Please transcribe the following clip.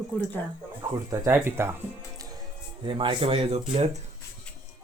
कुडता. कुडता चाय पिता. हे माळके बाई झोपल्यात.